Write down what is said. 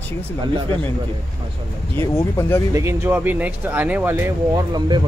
अच्छी खासी लंबी फ्रेम है इनकी। ये वो भी पंजाबी, लेकिन जो अभी नेक्स्ट आने वाले वो और लंबे।